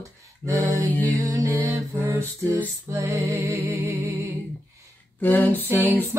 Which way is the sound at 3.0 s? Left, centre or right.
Right.